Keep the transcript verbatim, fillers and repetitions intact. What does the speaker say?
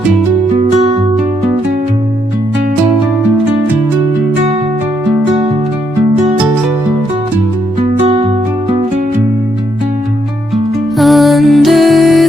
Under.